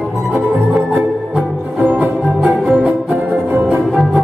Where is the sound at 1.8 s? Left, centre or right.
Right.